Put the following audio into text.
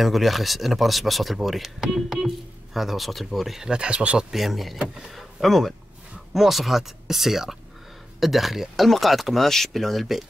يقول يا أخي نبغى نسمع صوت البوري، هذا هو صوت البوري، لا تحسبه صوت بي ام يعني. عموما مواصفات السيارة الداخلية، المقاعد قماش بلون البيج.